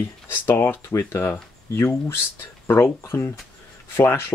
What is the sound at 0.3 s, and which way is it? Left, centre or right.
Speech, left.